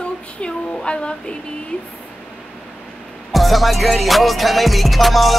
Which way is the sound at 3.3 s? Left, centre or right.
Centre.